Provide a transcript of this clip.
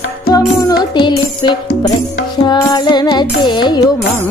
త్వమును తెలిపి ప్రక్షాళన చేయుమమ్మ.